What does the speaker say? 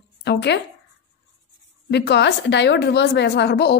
Okay, because diode reverse bias ஆகிறப்போ.